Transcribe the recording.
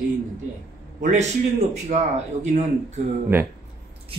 돼 있는데 원래 실링 높이가 여기는 그 네.